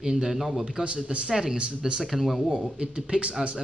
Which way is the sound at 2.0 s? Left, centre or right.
Centre.